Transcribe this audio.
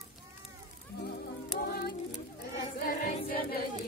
Огонь, разгорайся до.